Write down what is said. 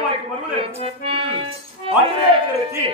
మరువులేదు.